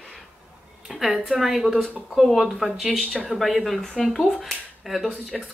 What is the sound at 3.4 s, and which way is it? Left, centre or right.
Speech, centre.